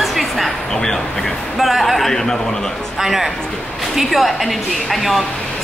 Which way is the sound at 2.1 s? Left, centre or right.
Centre.